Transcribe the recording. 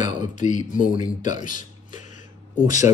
Out of the morning dose. Also